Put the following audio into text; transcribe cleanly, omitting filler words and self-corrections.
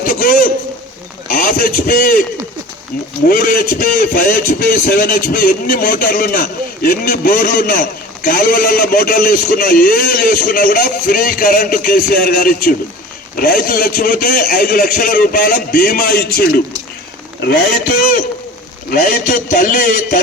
రైతుకు half HP, 3 HP, 5 HP, 7 HP ఎన్ని మోటార్లున్నా, ఎన్ని బోర్లున్నా, కాలువలలో మోటార్లు వేసుకున్నా, ఏది వేసుకున్నా కూడా ఫ్రీ కరెంటు కేసీఆర్ గారు ఇచ్చిండు. రైతు చచ్చిపోతే 5 లక్షల రూపాయల బీమా ఇచ్చిండు. రైతు తల్లి.